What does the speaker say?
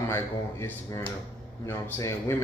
I might go on Instagram. You know what I'm saying? Women.